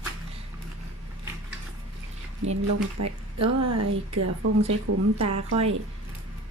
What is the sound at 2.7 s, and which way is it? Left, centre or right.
Speech, right.